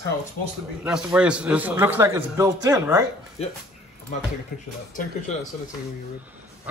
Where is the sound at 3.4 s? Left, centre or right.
Centre.